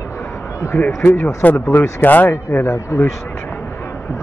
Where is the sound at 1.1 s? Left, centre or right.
Left.